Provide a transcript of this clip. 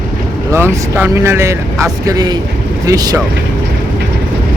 Launch টার্মিনালের আজকের এই দৃশ্য।